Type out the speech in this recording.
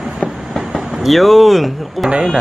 Yun! Na yun.